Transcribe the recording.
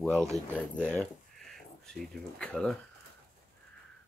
Welded down there. See, different colour.